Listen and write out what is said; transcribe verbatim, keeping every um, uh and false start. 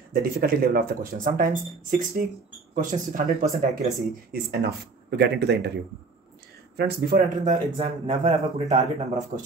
The difficulty level of the question. Sometimes sixty questions with hundred percent accuracy is enough to get into the interview. Friends, before entering the exam, never ever put a target number of questions.